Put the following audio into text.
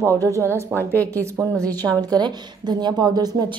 Powder जो है ना इस पॉइंट पे 1 टीस्पून मज़ीद शामिल करें। धनिया पाउडर इसमें अच्छे।